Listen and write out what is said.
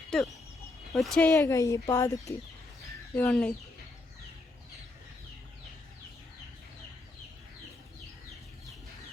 వచ్చేయగా ఈ పాదుకి. ఇదిగోండి.